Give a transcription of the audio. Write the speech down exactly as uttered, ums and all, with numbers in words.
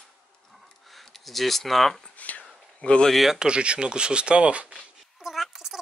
Здесь на голове тоже очень много суставов.